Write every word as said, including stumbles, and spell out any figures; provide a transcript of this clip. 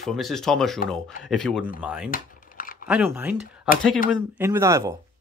For Missus Thomas, you know, if you wouldn't mind. I don't mind. I'll take it with, in with Ivor.